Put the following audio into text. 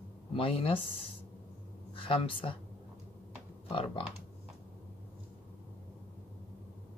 Minus 5 في 4.